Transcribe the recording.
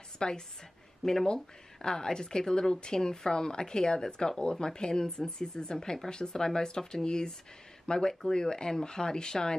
Space minimal. I just keep a little tin from IKEA that's got all of my pens and scissors and paintbrushes that I most often use, my wet glue and my Hardie Shine.